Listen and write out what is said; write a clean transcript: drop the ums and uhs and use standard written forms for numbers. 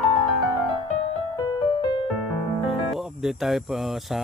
Po, update tayo po sa